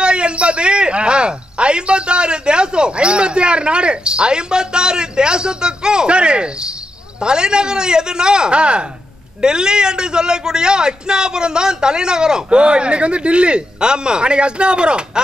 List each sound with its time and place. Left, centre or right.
0.0 s a man's voice: right